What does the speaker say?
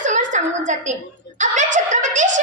समोर सांगून जाते. आपल्या छत्रपती.